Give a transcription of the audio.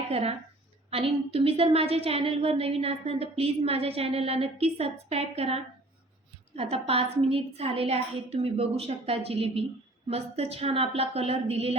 करा आणि तुम्ही जर माझ्या चॅनलवर नवीन असाल तर प्लीज माझ्या चॅनलला नक्की सबस्क्राईब करा. आता 5 मिनिट झालेले आहेत, तुम्ही बघू शकता जिलेबी मस्त छान आपला कलर दिलेला.